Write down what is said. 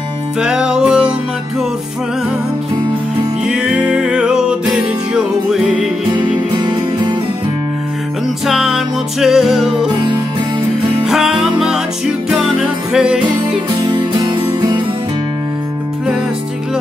Farewell, my good friend, you did it your way. And time will tell how much you're gonna pay. The plastic.